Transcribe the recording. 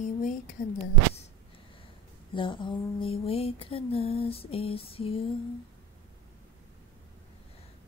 Weakness, the only weakness is you.